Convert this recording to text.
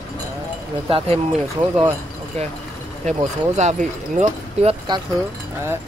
Đấy, người ta thêm một số rồi, ok. Thêm một số gia vị, nước, tuyết các thứ. Đấy.